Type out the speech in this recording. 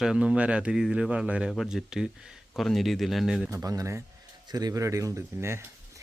ഒന്നും വരാത്ത രീതിയിൽ വളരെ ബഡ്ജറ്റ് കുറഞ്ഞ രീതിയിൽ തന്നെ ഇത്. അപ്പം അങ്ങനെ ചെറിയ പരിപാടികളുണ്ട്. പിന്നെ.